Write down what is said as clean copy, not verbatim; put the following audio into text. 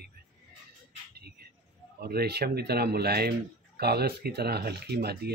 ठीक है। और रेशम की तरह मुलायम, कागज़ की तरह हल्की मादी।